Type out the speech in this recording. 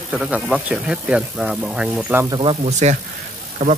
Cho tất cả các bác chuyển hết tiền và bảo hành 1 năm cho các bác mua xe. Các bác.